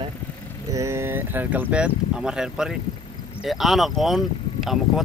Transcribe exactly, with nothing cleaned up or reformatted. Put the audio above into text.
Reer galbeed ama reer bari ee aan aqoon ama kuwa.